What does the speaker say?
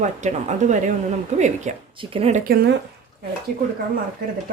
വറ്റണം, അതുവരെ ഒന്ന് നമുക്ക് വേവിക്കാം. ചിക്കൻ ഇടയ്ക്കൊന്ന് ഇളക്കി കൊടുക്കാൻ മറക്കരുത് കേട്ടോ.